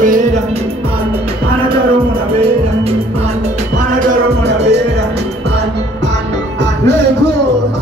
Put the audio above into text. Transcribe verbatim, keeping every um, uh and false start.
Beda, anadwaro mondo abeda, anadwaro mondo abeda. Lego.